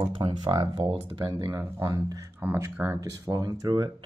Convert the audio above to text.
4.5 volts, depending on how much current is flowing through it.